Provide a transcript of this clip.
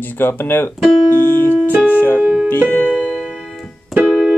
Just go up a note, E, G sharp, B.